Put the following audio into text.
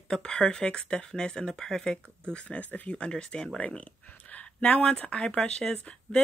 The perfect stiffness and the perfect looseness, if you understand what I mean. Now on to eye brushes.